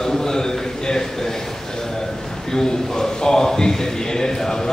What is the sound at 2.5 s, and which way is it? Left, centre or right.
A man's voice, centre.